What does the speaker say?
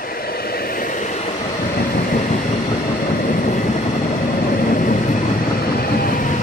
(no speech)